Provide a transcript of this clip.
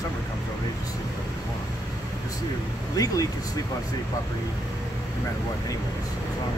Summer comes over, they just sleep wherever they want. Just, legally, you can sleep on city property no matter what, anyways, as long